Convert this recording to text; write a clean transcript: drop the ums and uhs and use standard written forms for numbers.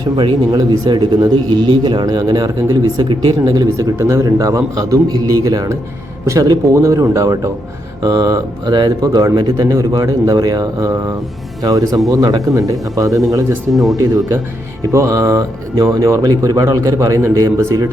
വഴി നിങ്ങൾ വിസ എടുക്കുന്നത് ഇല്ലീഗലാണ്. അങ്ങനെ ആർക്കെങ്കിലും വിസ കിട്ടിയിട്ടുണ്ടെങ്കിൽ വിസ കിട്ടുന്നവരുണ്ടാവാം, അതും ഇല്ലീഗലാണ്. പക്ഷേ അതിൽ പോകുന്നവരും ഉണ്ടാവും കേട്ടോ. അതായത് ഇപ്പോൾ ഗവൺമെൻറ്റിൽ തന്നെ ഒരുപാട് എന്താ പറയുക ആ ഒരു സംഭവം നടക്കുന്നുണ്ട്. അപ്പോൾ അത് നിങ്ങൾ ജസ്റ്റ് not ചെയ്ത് വെക്കുക. ഇപ്പോൾ നോർമലി ഇപ്പോൾ ഒരുപാട് ആൾക്കാർ പറയുന്നുണ്ട് എംബസിയിൽ.